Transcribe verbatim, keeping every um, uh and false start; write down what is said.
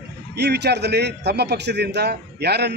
ಈ ವಿಚಾರದಲ್ಲಿ ತಮ್ಮ ಪಕ್ಷದಿಂದ ಯಾರನ್ನ.